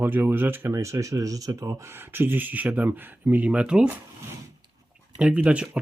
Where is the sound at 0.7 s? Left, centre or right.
Right.